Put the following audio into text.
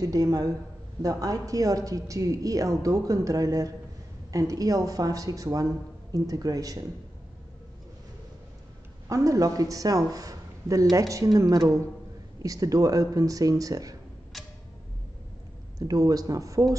To demo the ITRT2 EL door controller and EL561 integration. On the lock itself, the latch in the middle is the door open sensor. The door is now forced.